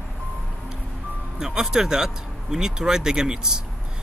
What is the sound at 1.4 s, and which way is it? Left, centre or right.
Speech, centre.